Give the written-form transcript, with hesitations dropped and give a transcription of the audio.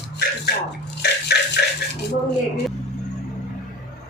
เบิ่งเลข